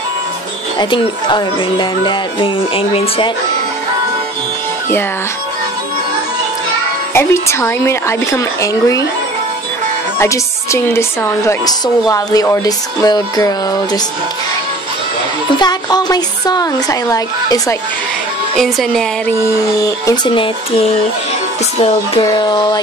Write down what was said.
I think I've been done that, being angry and sad. Yeah. Every time when I become angry, I just sing this song like so loudly, or this little girl just. In fact, all my songs I like is like Insanity, Insanity, this little girl.